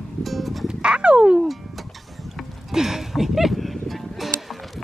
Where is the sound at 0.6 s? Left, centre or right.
Right.